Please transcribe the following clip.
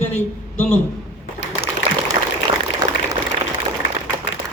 জানাই ধন্যবাদ।